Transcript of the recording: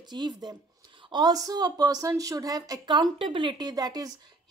Achieve them. Also, a person should have accountability, that is,